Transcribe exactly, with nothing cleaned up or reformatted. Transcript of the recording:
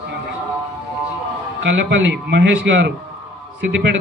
కల్లపల్లి మహేష్ గారు, సిద్దిపేట.